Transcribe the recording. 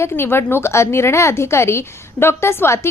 निवडणूक निर्णय अधिकारी डॉक्टर स्वाती.